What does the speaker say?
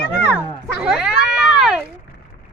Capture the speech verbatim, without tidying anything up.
সাহস কম নয়।